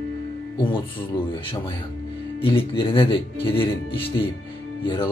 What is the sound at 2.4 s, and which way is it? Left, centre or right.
Speech, left.